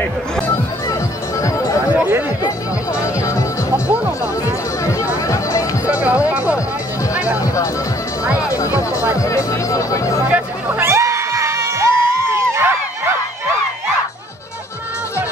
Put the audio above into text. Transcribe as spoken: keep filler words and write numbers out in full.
A ne vrijedi to? Pa puno.